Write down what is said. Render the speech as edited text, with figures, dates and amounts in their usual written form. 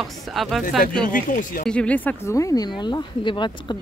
À 25 euros. Vuitton aussi, hein. يجيب les sacs زوينين والله اللي بغات.